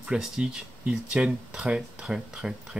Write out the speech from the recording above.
Plastique, ils tiennent très très très très.